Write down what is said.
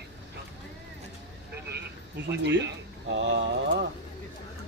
무슨 부위? 아.